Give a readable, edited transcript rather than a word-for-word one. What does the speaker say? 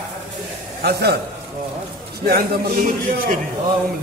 حسن شنو عندها مرة؟